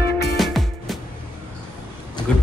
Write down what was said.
Good.